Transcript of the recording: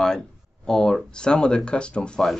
File or some other custom file.